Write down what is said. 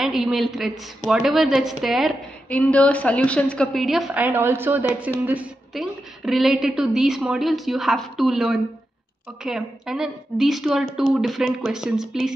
And email threats. Whatever that's there in the solutions ka PDF and also that's in this thing related to these modules, you have to learn. Okay, and then these two are two different questions. Please.